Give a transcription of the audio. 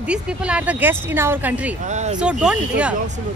These people are the guests in our country. So don't, yeah.